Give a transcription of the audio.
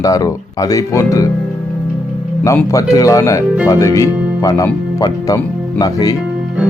கொண்டாரோ அதை போன்று நம் பற்றுகளான பதவி, பணம், பட்டம், நகை,